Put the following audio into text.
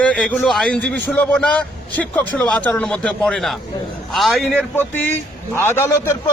এগুলো আইনজীবী সুলভ না, শিক্ষক সুলভ আচরণের মধ্যে পড়ে না। আইনের প্রতি, আদালতের প্রতি।